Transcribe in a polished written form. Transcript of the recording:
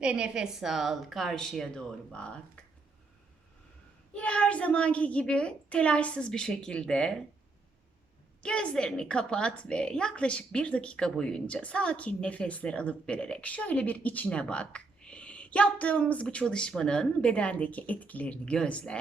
Ve nefes al, karşıya doğru bak. Yine her zamanki gibi telaşsız bir şekilde gözlerini kapat ve yaklaşık bir dakika boyunca sakin nefesler alıp vererek şöyle bir içine bak. Yaptığımız bu çalışmanın bedendeki etkilerini gözle.